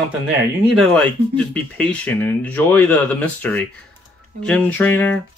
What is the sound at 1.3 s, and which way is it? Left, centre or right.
Speech, centre.